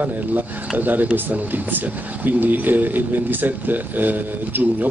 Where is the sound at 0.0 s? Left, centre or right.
Right.